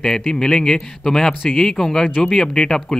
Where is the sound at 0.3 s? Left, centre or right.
Centre.